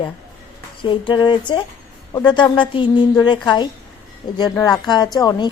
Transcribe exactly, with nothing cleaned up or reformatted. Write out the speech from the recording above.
সেইটা রয়েছে। ওটা তো আমরা তিন দিন ধরে খাই, এই জন্য রাখা আছে অনেক।